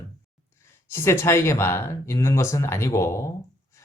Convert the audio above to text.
시세 차익에만 있는 것은 아니고.